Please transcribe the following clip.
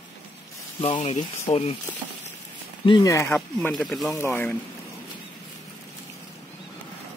ลองหน่อยดิซน นี่ไงครับมันจะเป็นร่องรอยมัน